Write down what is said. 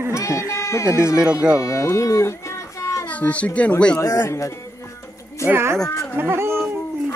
Look at this little girl, man. She gained weight. Yeah.